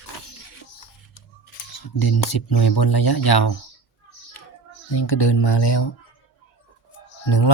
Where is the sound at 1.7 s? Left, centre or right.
Left.